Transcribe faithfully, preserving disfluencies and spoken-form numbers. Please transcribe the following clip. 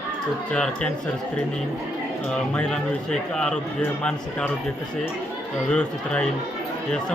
उपचार, cancer screening, महिलांविषयक आरोग्य, मानसिक आरोग्य कसे अ, व्यवस्थित राहील या.